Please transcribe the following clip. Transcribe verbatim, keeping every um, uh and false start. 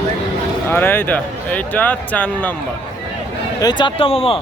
আর এইটা এইটা চার নাম্বার। এই চারটা মামা।